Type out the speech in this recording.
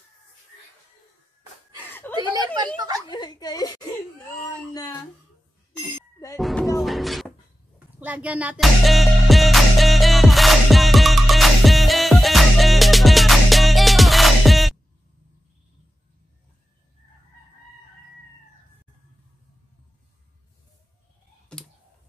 Sili palto ka. Kay Luna. Dahil ikaw. Lagyan natin.